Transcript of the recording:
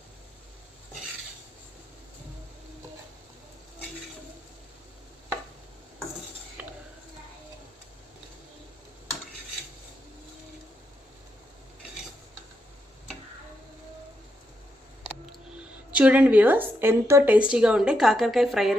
చూడండి వ్యూవర్స్, ఎంతో టేస్టీగా ఉండే కాకరకాయ ఫ్రై.